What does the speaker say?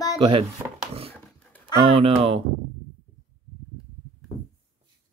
Go ahead. Oh no.